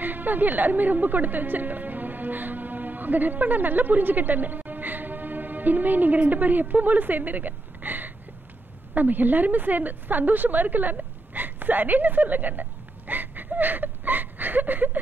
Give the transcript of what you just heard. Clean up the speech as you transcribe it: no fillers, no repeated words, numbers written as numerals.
நாங்க எல்லாருமே ரொம்ப கொடுத்து வச்சிருக்கோம். உங்க நட்பை நான் நல்லா புரிஞ்சுக்கிட்டேன்னு. இனிமே நீங்க ரெண்டு பேரும் எப்பவும் போல சேர்ந்துருங்க. நம்ம எல்லாருமே சேர்ந்து சந்தோஷமா இருக்கலாம்னு சரின்னு சொல்லுங்க அண்ணே.